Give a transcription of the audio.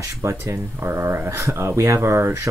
Button, or we have our show.